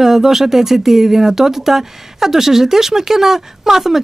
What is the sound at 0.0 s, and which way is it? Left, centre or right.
Speech, centre.